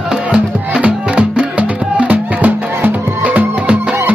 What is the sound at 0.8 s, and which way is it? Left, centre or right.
Music, right.